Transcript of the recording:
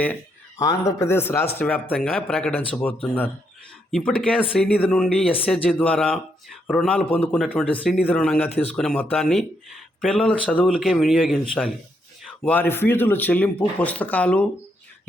ఆంధ్రప్రదేశ్ రాష్ట్ర వ్యాప్తంగా ప్రకటించబోతున్నారు. ఇప్పటికే శ్రీనిధి నుండి ఎస్హెచ్జి ద్వారా రుణాలు పొందుకున్నటువంటి శ్రీనిధి రుణంగా తీసుకునే మొత్తాన్ని పిల్లల చదువులకే వినియోగించాలి. వారి ఫీజులు చెల్లింపు, పుస్తకాలు.